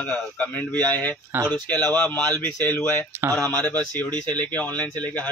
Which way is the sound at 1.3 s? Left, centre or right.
Right.